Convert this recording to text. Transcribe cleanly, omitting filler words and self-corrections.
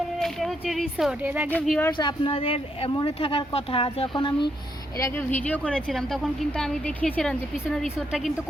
এটা হচ্ছে রিসোর্ট। এর আগে ভিউয়ার্স আপনাদের মনে থাকার কথা, যখন আমি এর আগে ভিডিও করেছিলাম তখন কিন্তু আমি দেখিয়েছিলাম যে পিছনের রিসোর্টটা কিন্তু।